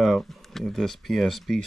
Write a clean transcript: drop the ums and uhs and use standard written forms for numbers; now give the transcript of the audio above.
Out if this PSP